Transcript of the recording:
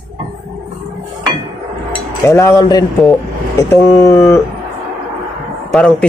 Kailangan rin po itong parang